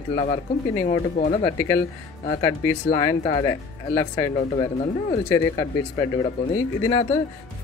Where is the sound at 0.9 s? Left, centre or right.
Left.